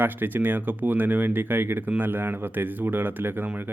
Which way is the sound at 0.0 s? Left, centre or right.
Right.